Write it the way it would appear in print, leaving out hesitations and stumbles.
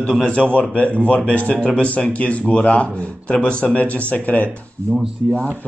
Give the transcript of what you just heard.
Dumnezeu vorbește, trebuie să închizi gura, trebuie să mergi în secret. Non si apre.